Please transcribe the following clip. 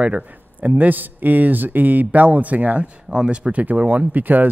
And this is a balancing act on this particular one because